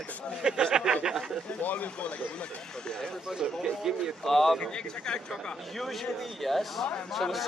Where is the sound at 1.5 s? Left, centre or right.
Left; by 3.2 s centre.